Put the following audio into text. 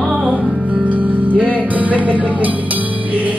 Yeah.